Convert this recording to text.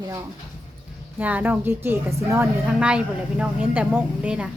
พี่น้อง ย่าน้องกิกิก็สินอนอยู่ทางในพุ่นแหละพี่น้อง เห็นแต่มุ้งเด้นะ